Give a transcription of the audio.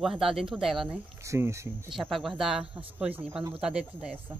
Guardar dentro dela, né? Sim, sim, sim. Deixar pra guardar as coisinhas, pra não botar dentro dessa.